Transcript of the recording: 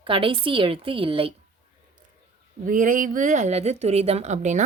கடைசி எழுத்து இல்லை. விரைவு அல்லது துரிதம் அப்படின்னா